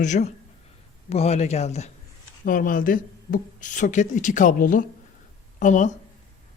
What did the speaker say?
Sonucu bu hale geldi. Normalde bu soket iki kablolu ama.